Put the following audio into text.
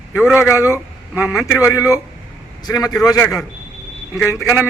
ఎవరో కాదు, మా మంత్రివర్యులు శ్రీమతి రోజా గారు. ఇంకా ఇంతకన్నా.